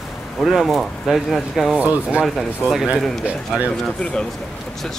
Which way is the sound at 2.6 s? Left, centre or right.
Right.